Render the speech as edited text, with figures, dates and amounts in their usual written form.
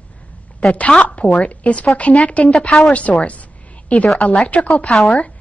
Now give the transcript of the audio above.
The top port is for connecting the power source, either electrical power,